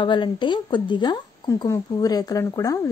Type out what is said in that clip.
కావాలంటే కొద్దిగా కుంకుమ పువ్వు రేకలను కూడా.